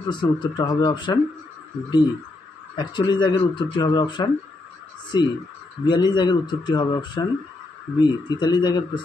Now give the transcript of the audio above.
প্রশ্নের উত্তরটা হবে অপশান ডি। 41 দাগের উত্তরটি হবে অপশান সি। 42 দাগের উত্তরটি হবে অপশান বি। 43 দাগের প্রশ্ন।